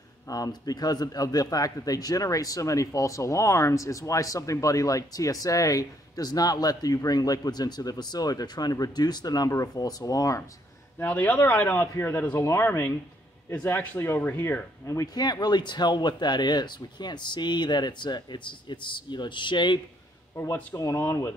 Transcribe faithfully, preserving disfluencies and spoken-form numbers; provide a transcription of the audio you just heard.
Um, because of, of the fact that they generate so many false alarms is why something buddy like T S A does not let you bring liquids into the facility. They're trying to reduce the number of false alarms. Now, the other item up here that is alarming is actually over here, and we can't really tell what that is. We can't see that it's a, it's, it's you know, its shape or what's going on with it.